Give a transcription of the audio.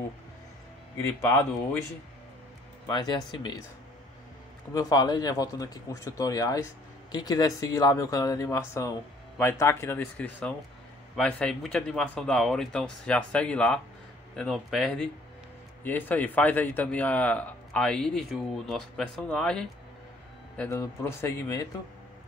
Gripado hoje, mas é assim mesmo. Como eu falei, né, voltando aqui com os tutoriais. Quem quiser seguir lá meu canal de animação, vai estar aqui na descrição. Vai sair muita animação da hora, então já segue lá, né, não perde. E é isso aí, faz aí também a íris do nosso personagem, né, dando prosseguimento.